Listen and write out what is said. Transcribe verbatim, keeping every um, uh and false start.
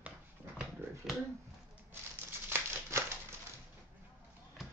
Marc-Andre Fleury.